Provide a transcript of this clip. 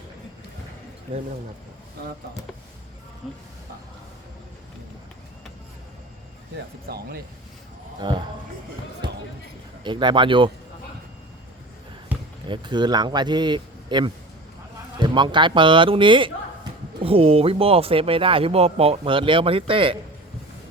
ไม่ต้องนับ ต้องรับต่อ ต่อ ที่แบบ12นี่ เออ เอกได้บอลอยู่ เอกคืนหลังไปที่เอ็ม เอ็มมองไกลเปิดตรงนี้ โอ้โห พี่โบเซฟไม่ได้ พี่โบเปิดเร็วมาที่เต้